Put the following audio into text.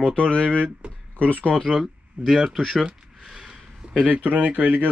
Motor devri, cruise kontrol, diğer tuşu, elektronik.